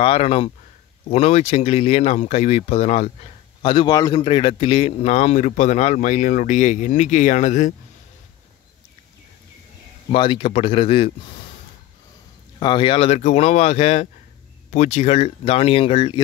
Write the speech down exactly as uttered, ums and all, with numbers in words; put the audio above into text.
காரணம், உணவுச் சங்கிலியிலே நாம் கை வைப்பதனால், அது வாழ்கின்ற இடத்திலே நாம் இருப்பதனால் மயில்களுடைய எண்ணிக்கையானது பாதிக்கப்படுகிறது. ஆகையால் அதற்கு உணவாக பூச்சிகள், தானியங்கள்.